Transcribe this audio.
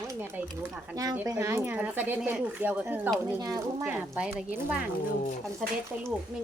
ยแม่ได้ดูค่ะคัน ย่างไปหา คันเสด็จไปลูกเดียวก็คือเก่าหนึ่ง แม่ย่าอุมาไปแล้วเห็นว่างอยู่ คันเสด็จไปลูกหนึ่ง